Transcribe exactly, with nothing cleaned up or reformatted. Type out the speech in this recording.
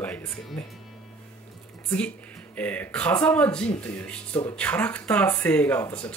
ないですけどね。次、えー、風間仁という人のキャラクター性が私はちょっ